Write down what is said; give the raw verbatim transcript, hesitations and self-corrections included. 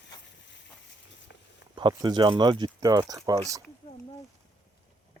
Patlıcanlar gitti artık bazı. Patlıcanlar.